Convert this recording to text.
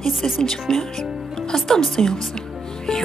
Hiç sesin çıkmıyor. Hasta mısın yoksa?